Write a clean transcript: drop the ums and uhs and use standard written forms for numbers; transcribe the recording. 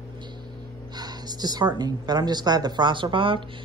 It's disheartening, but I'm just glad the fry survived.